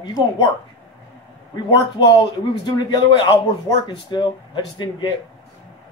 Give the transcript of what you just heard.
You gonna work. We worked while we was doing it the other way. I was working still. I just didn't get.